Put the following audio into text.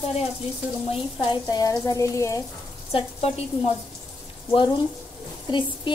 प्रकारे आपली सुरमई फ्राय तयार झालेली आहे. चटपटीत वरून क्रिस्पी.